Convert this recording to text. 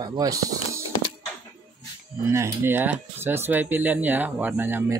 Pak Bos. Nah, ini ya, sesuai pilihannya, warnanya merah.